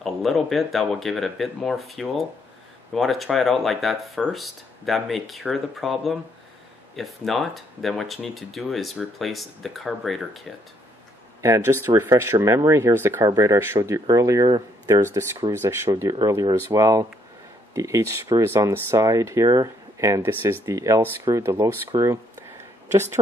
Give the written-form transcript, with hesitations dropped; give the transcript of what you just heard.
A little bit, that will give it a bit more fuel. You want to try it out like that first. That may cure the problem. If not, then what you need to do is replace the carburetor kit. And just to refresh your memory, here's the carburetor I showed you earlier. There's the screws I showed you earlier as well. The H screw is on the side here, and this is the L screw, the low screw. Just to